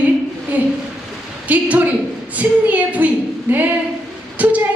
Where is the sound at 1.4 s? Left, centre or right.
Centre.